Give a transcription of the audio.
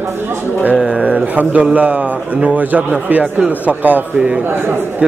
الحمد لله انه وجدنا فيها كل الثقافة.